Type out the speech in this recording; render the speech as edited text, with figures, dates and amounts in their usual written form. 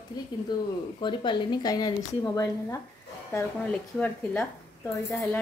ଥିଲି, କିନ୍ତୁ କରିପାରିଲିନି, କାହିଁକିନା ରିଷି ମୋବାଇଲ ନେଲା, ତାର କ'ଣ ଲେଖିବାର ଥିଲା। ତ ଏଇଟା ହେଲା।